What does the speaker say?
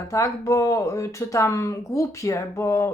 Tak? Bo czy tam głupie, bo